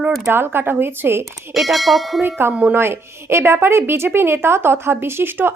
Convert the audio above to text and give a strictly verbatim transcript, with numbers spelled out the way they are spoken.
ডাল কাটা হয়েছে, এটা কখনোই কাম্য নয়। এ ব্যাপারে বিজেপি নেতা তথা বিশিষ্ট।